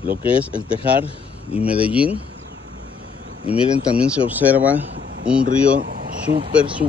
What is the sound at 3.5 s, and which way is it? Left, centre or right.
Speech, centre.